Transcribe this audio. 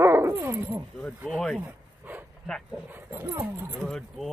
Good boy. Good boy.